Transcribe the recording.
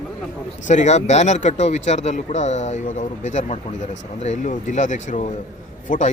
ನಾನು ತೋರಿಸ್ತೀನಿ. ಸರ್, ಈಗ ಬ್ಯಾನರ್ ಕಟ್ಟೋ ವಿಚಾರದಲ್ಲೂ ಕೂಡ ಇವಾಗ ಅವರು ಬೇಜಾರು ಮಾಡ್ಕೊಂಡಿದ್ದಾರೆ ಸರ್. ಅಂದರೆ ಎಲ್ಲೂ ಜಿಲ್ಲಾಧ್ಯಕ್ಷರು ಫೋಟೋ.